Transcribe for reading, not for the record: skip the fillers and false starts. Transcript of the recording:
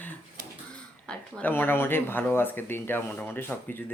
তা মোটামুটি ভালো আজকের দিনটা, মোটামুটি সব কিছু।